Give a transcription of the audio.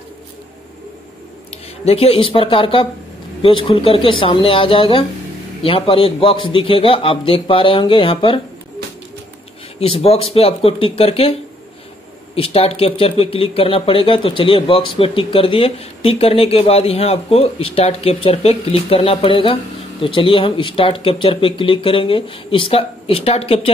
देखिए इस प्रकार का पेज खुल करके सामने आ जाएगा। यहाँ पर एक बॉक्स दिखेगा, आप देख पा रहे होंगे। यहाँ पर इस बॉक्स पे आपको टिक करके स्टार्ट कैप्चर पे क्लिक करना पड़ेगा। तो चलिए बॉक्स पे टिक कर दिए। टिक करने के बाद यहाँ आपको स्टार्ट कैप्चर पे क्लिक करना पड़ेगा। तो चलिए हम स्टार्ट कैप्चर पे क्लिक करेंगे। इसका स्टार्ट कैप्चर।